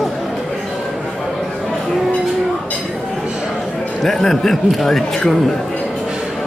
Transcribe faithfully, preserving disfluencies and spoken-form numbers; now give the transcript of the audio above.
Ne, ne, ne, Dáničko, ne.